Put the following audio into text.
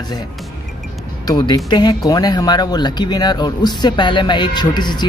है। तो देखते हैं कौन है हमारा वो लकी विनर। और उससे पहले मैं एक छोटी सी चीज़।